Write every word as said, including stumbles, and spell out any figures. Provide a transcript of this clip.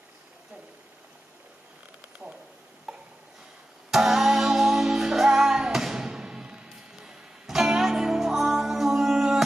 Three, four. I won't cry. Anyone would.